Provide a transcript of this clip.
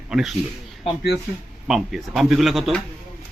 অনেক সুন্দর। পাম্পি আছে। পাম্পি আছে। পাম্পিগুলো কত?